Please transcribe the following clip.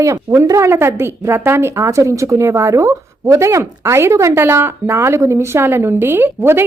ఉండ్రాళ్ల తద్ది వ్రతాన్ని ఆచరించుకునేవారు ఉదయం 5:04 నుండి ఉదయం.